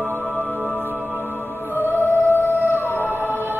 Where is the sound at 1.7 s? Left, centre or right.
Left.